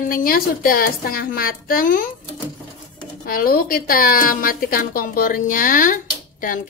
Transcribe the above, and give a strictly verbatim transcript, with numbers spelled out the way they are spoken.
Ininya sudah setengah mateng. Lalu kita matikan kompornya dan